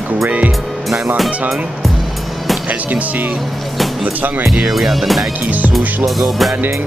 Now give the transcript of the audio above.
Gray nylon tongue. As you can see on the tongue right here, we have the Nike swoosh logo branding.